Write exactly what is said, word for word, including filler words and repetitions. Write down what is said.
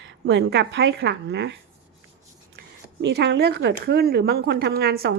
เหมือนกับไพ่ขลังนะ มีทางเลือกเกิดขึ้นหรือบางคนทำงานสอง